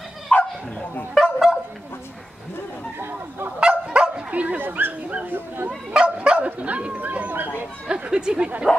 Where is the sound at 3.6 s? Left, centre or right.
Centre.